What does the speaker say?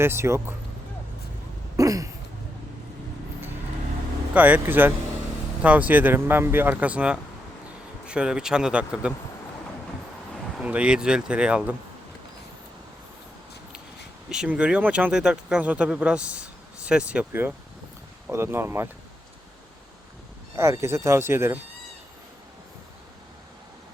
Ses yok. Gayet güzel. Tavsiye ederim. Ben bir arkasına şöyle bir çanta taktırdım. Bunu da 750 TL'ye aldım. İşim görüyor ama çantayı taktıktan sonra tabii biraz ses yapıyor. O da normal. Herkese tavsiye ederim.